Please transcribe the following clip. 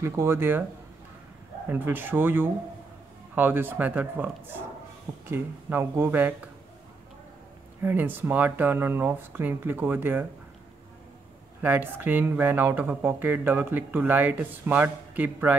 Click over there and it will show you how this method works. Okay, now go back and in smart turn on off screen, click over there. Light screen when out of a pocket, double click to light, smart keep bright.